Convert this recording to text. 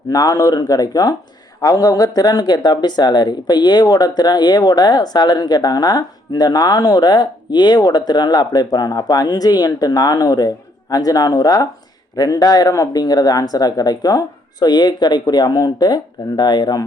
400ன்னு கிடைக்கும். அவங்கவுங்க திறனுக்கு ஏற்றாப்படி சேலரி. இப்போ ஏவோட திறன், ஏவோட சேலரின்னு கேட்டாங்கன்னா இந்த 400 ஏவோட திறனில் அப்ளை பண்ணணும். அப்போ 5 இன்ட்டு 400, 5 400 2000 அப்படிங்கிறது ஆன்சராக கிடைக்கும். ஸோ ஏ கிடைக்கக்கூடிய அமௌண்ட்டு 2000.